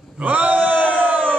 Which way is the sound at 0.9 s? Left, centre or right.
Right.